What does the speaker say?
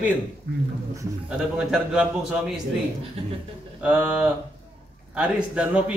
Ada pengacara di Lampung suami istri, Aris dan Novi.